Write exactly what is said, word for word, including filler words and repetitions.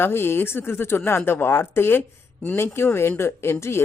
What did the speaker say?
இயேசு கிறிஸ்து சொன்ன அந்த வார்த்தையே இன்னைக்கும் வேண்டும் என்று.